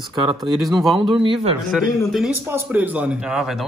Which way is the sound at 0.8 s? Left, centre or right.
Centre.